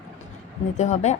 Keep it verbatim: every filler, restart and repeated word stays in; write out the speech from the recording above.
নিতে হবে।